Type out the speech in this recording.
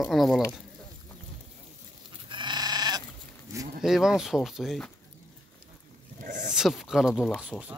Ana baladır. Heyvan sortu, sırf qara dolaq sortu.